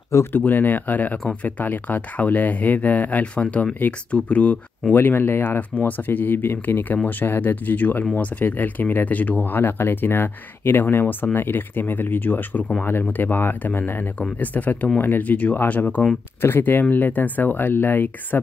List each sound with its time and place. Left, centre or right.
0.4 s speech: left
4.9 s speech: left
8.0 s speech: left
8.4 s speech: left
14.4 s speech: left
15.2 s speech: left
16.3 s speech: left